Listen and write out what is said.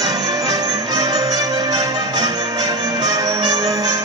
(no speech)